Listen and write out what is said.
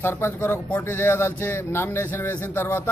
సర్పంచ్ కొరకు పోటీ చేయదలిచి నామినేషన్ వేసిన తర్వాత.